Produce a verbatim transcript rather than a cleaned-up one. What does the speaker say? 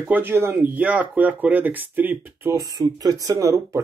Takođe jedan jako, jako redak strip, to su, to je Crna rupa.